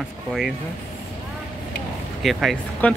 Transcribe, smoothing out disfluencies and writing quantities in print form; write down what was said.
As coisas. Porque faz quanto